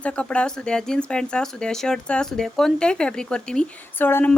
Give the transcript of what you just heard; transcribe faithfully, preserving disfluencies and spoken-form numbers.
कपडा असू द्या, जीन्स पॅन्टचा असू द्या, शर्टचा असू द्या, कोणत्याही फॅब्रिकवरती मी सोळा नंबर.